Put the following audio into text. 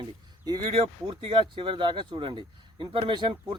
ఈ వీడియో పూర్తిగా చివరి దాకా చూడండి. ఇన్ఫర్మేషన్ పూర్తి.